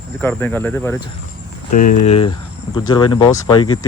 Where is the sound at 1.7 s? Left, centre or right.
Left.